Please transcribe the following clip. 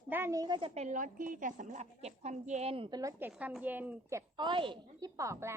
ด้านนี้ก็จะเป็นรถที่จะสำหรับเก็บความเย็น เป็นรถเก็บความเย็น เก็บอ้อยที่ปอกแล้ว